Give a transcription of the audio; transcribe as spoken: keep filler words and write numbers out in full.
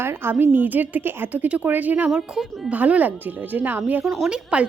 আর আমি নিজের থেকে এত কিছু করেছি না, আমার খুব ভালো লাগছিল যে না, আমি এখন অনেক পাল্টে।